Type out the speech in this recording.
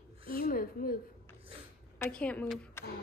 You move, move. I can't move.